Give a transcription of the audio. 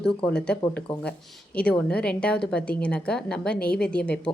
புது கோலத்தை போட்டுக்கோங்க. இது ஒன்று. ரெண்டாவது பார்த்தீங்கன்னாக்கா நம்ம நெய்வேத்தியம் வைப்போம்.